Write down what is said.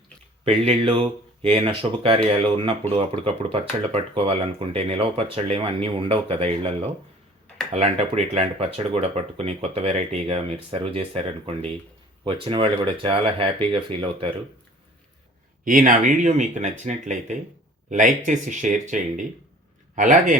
పెళ్ళిళ్ళు, ఏమైనా శుభకార్యాలు ఉన్నప్పుడు అప్పటికప్పుడు పచ్చళ్ళు పట్టుకోవాలనుకుంటే నిలవ పచ్చళ్ళు ఏమో అన్నీ ఉండవు కదా ఇళ్లల్లో. అలాంటప్పుడు ఇట్లాంటి పచ్చడి కూడా పట్టుకుని కొత్త వెరైటీగా మీరు సర్వ్ చేశారనుకోండి, వచ్చిన వాళ్ళు కూడా చాలా హ్యాపీగా ఫీల్ అవుతారు. ఈ నా వీడియో మీకు నచ్చినట్లయితే లైక్ చేసి షేర్ చేయండి. అలాగే.